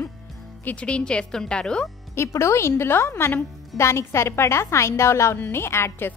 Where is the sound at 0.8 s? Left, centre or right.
Centre.